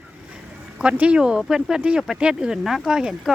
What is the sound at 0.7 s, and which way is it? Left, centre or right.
Speech, centre.